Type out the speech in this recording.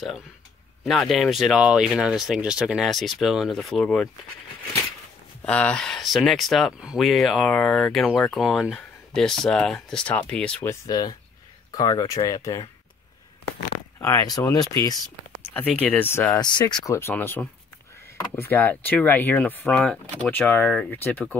So, not damaged at all, even though this thing just took a nasty spill into the floorboard. So next up, we are going to work on this top piece with the cargo tray up there. Alright, so on this piece, I think it is 6 clips on this one. We've got 2 right here in the front, which are your typical